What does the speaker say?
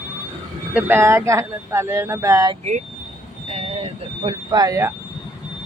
ഇത് ബാഗാണ്, തലയണ ബാഗ്, ഇത് പുൽപ്പായ.